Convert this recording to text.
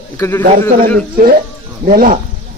దర్శనమిచ్చే నెల.